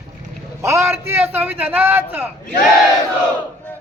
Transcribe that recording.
भारतीय संविधानाचा.